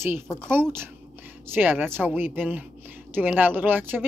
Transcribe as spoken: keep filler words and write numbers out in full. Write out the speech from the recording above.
C for coat. So yeah, that's how we've been doing that little activity.